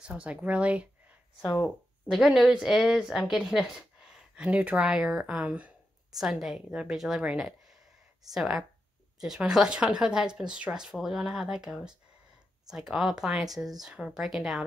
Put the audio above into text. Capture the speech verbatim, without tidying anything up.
So I was like, really? So the good news is I'm getting a, a new dryer um, Sunday. They'll be delivering it. So I just wanna let y'all know that it's been stressful. Y'all know how that goes. It's like all appliances are breaking down.